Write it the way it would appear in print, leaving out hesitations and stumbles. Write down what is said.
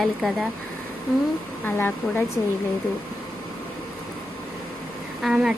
కదా, అలా కూడా చేయలేదు. ఆమె.